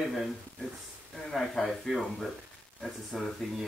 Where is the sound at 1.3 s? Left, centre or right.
Centre.